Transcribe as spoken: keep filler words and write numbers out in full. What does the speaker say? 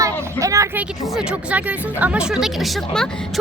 En arkaya gittiğinizde çok güzel görüyorsunuz ama şuradaki ışıltma çok.